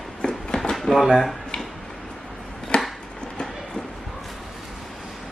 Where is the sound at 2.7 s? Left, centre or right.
Left.